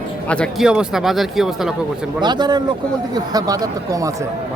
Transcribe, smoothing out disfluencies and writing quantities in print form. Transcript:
আচ্ছা, কি অবস্থা বাজার, কি অবস্থা লক্ষ্য করছেন বলেন? বাজারের লক্ষ্য বলতে কি, বাজার তো কম আছে।